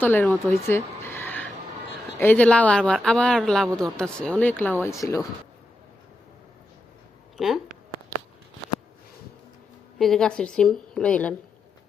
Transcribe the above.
বোতলের মতো হয়েছে। এই যে লাউ আবার আবার লাউ ধরতেছে, অনেক লাউ আইছিল। হ্যাঁ, এই যে গাছের সিম লইলাম।